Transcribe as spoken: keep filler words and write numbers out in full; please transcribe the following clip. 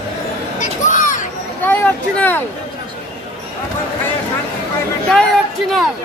এটাই অরিজিনাল, এটাই অরিজিনাল।